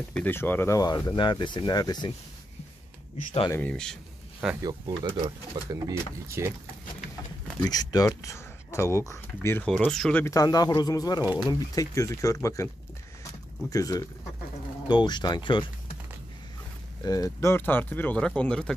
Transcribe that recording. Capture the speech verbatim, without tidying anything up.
Bir de şu arada vardı. Neredesin? Neredesin? üç tane miymiş? Heh, yok, burada dört. Bakın bir, iki, üç, dört tavuk, bir horoz. Şurada bir tane daha horozumuz var ama onun bir tek gözü kör. Bakın. Bu gözü doğuştan kör. dört artı bir olarak onları tak.